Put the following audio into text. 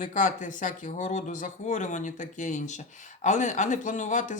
Уникати всяких роду захворювань і таке інше. А не планувати.